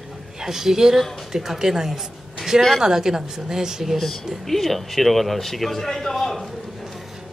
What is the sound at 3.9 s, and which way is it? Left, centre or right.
A man's voice, centre.